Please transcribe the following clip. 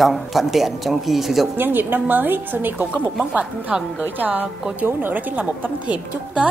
Thuận tiện trong khi sử dụng. Nhân dịp năm mới, Sony cũng có một món quà tinh thần gửi cho cô chú nữa, đó chính là một tấm thiệp chúc Tết.